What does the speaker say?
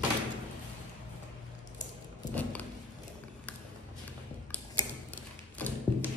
(no speech)